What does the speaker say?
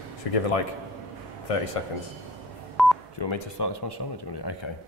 Should we give it like 30 seconds? Do you want me to start this one, Sean, or do you want to? Okay.